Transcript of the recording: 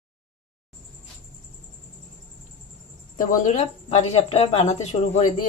তো বন্ধুরা, পাটিসাপটা বানাতে শুরু করে দিয়ে।